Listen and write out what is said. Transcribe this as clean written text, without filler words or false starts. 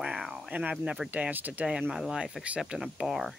Wow. And I've never danced a day in my life except in a bar.